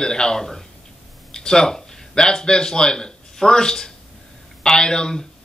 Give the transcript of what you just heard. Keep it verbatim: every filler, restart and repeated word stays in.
However. So that's bench alignment. First item.